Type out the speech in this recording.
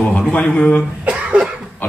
Hallo mein Junge.